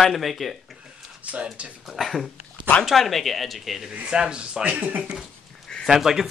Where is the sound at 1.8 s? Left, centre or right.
Centre.